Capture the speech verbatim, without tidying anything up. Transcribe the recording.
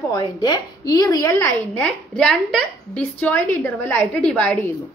Point ഈ real ലൈനിനെ രണ്ട് ഡിസ്ജോയിന്റ് ഇന്റർവെൽ ആയിട്ട് ഡിവൈഡ് ചെയ്യുന്നു.